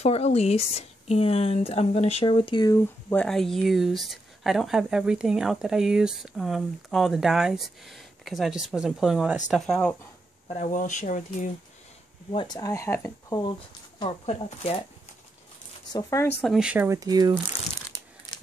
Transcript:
For Aleece, and I'm going to share with you what I used. I don't have everything out that I used, all the dyes, because I just wasn't pulling all that stuff out. But I will share with you what I haven't pulled or put up yet. So first, let me share with you.